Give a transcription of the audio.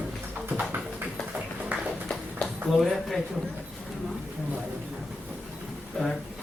Лауреат третього? Немає. Так.